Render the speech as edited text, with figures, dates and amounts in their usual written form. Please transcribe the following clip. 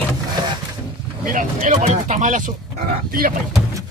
Mira, mira lo que está malazo. Tira para ahí.